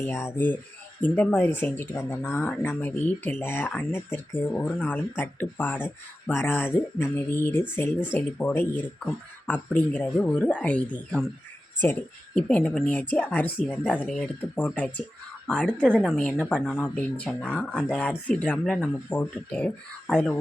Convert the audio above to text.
கிடையாது. இந்த மாதிரி செஞ்சுட்டு வந்தோம்னா நம்ம வீட்டில் அன்னத்திற்கு ஒரு நாளும் தட்டுப்பாடு வராது. நம்ம வீடு செல்வ செழிப்போடு இருக்கும் அப்படிங்கிறது ஒரு ஐதீகம். சரி, இப்போ என்ன பண்ணியாச்சு, அரிசி வந்து அதில் எடுத்து போட்டாச்சு. அடுத்தது நம்ம என்ன பண்ணணும் அப்படின்னு சொன்னால், அந்த அரிசி ட்ரம்மில் நம்ம போட்டுட்டு அதில்.